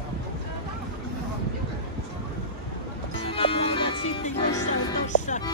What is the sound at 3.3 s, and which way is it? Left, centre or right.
Music, centre.